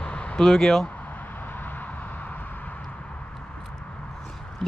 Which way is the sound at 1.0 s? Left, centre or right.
Left.